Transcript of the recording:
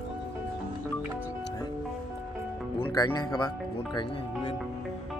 Đấy. Bốn cánh này các bác, bốn cánh này nguyên.